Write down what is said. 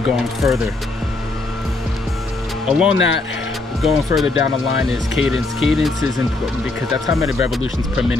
Going further. Along that, going further down the line is cadence. Cadence is important because that's how many revolutions per minute.